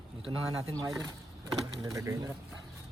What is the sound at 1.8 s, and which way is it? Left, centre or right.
Speech, centre.